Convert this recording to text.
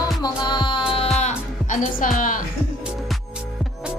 Mga ano sa.